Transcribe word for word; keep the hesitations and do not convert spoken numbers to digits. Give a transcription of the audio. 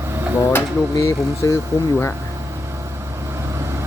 บอลูกนี้ผมซื้อคุ้มอยู่ฮะ